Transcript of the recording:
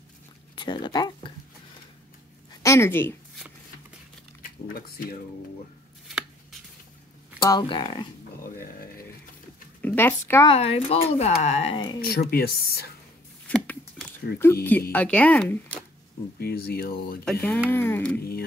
To the back. Energy. Lexio. Ball guy. Ball guy. Best guy, ball guy. Tropius. Grookey. Again. Buizel again. Again.